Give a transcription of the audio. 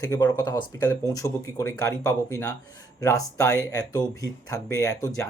থেকে বড় কথা হসপিটালে পৌঁছবো কী করে, গাড়ি পাবো কি না, রাস্তায় এত ভিড় থাকবে, এত।